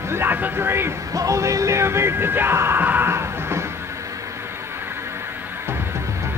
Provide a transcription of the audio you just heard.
Life's a dream, only living to die.